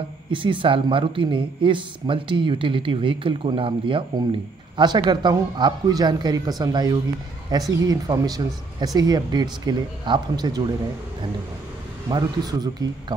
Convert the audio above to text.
इसी साल मारुति ने इस multi utility vehicle को नाम दिया ओमनी। आशा करता हूँ आपको ये जानकारी पसंद आई होगी। ऐसी ही इन्फॉर्मेशन, ऐसे ही अपडेट्स के लिए आप हमसे जुड़े रहें। धन्यवाद। मारुति सुजुकी।